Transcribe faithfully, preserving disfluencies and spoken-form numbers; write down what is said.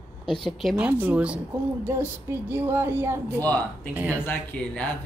Essa aqui é minha Assim blusa. Como Deus pediu aí a Deus. Vó, tem que rezar aquele. Ave.